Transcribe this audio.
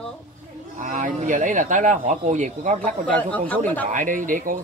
À, bây giờ lấy là tới đó hỏi cô gì, cô có lắc cô cho con số điện thoại đi để cô.